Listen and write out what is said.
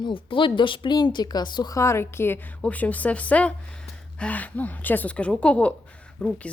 Ну, вплоть до шплінтика, сухарики, в общем, все-все. Ну, чесно скажу, у кого руки.